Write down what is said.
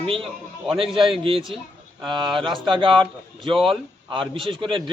আমি অনেক জায়গায় গিয়েছি, রাস্তাঘাট, জল আর বিশেষ করে।